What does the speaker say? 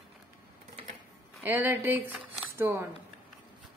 Electric stone.